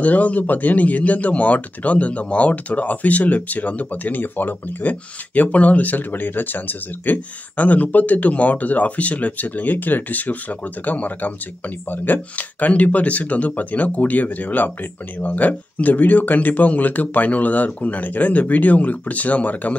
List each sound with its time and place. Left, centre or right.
0.0 s speech: left